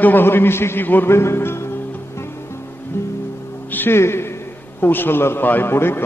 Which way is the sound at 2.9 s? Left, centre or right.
Left.